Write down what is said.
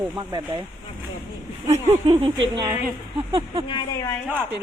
มักแบบใด มักแบบนี้ ปิดง่าย ง่ายได้ไหม ชอบ